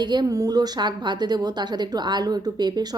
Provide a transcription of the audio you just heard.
এদিকে মূলো শাক ভাতে দেবো, তার সাথে একটু আলু, একটু পেঁপে।